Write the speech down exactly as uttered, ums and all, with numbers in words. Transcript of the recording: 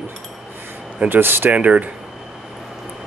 And just standard.